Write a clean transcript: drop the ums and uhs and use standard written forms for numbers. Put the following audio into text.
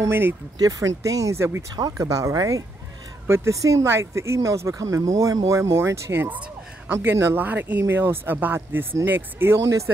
Many different things that we talk about, right? But it seemed like the emails were coming more and more and more intense. I'm getting a lot of emails about this next illness.